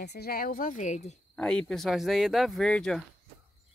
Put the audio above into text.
Essa já é uva verde. Aí, pessoal, essa daí é da verde, ó.